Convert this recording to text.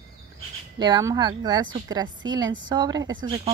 Le vamos a dar su Cresyl en sobre. Eso se